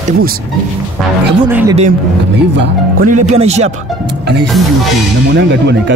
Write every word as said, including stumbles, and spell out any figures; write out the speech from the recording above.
Ebusi. Hebu na ile dem. Kameiva. Kwani yule pia anaishi hapa? Anaishi huku. Namuonanga tu anakaa.